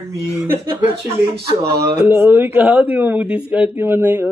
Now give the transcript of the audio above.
Congratulations! Hello, uy, kahaw di mo mag-diskarte man ay.